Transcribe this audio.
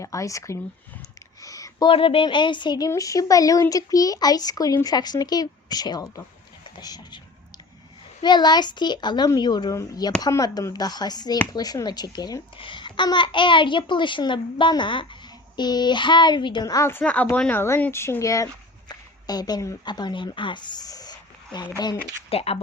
Ice cream. Bu arada benim en sevdiğim şu baloncuk bir ice cream şarkısındaki şey oldu arkadaşlar. Ve Lice Tea alamıyorum. Yapamadım daha. Size yapılışını da çekerim. Ama eğer yapılışını bana her videonun altına abone olun. Çünkü benim abonem az. Yani ben de abone.